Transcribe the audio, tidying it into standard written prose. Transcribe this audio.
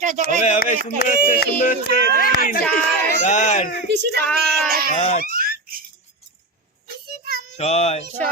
হবে হবে, সুন্দর হচ্ছে, সুন্দর হচ্ছে। 3, 4, 5, 6।